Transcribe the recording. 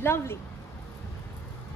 Lovely.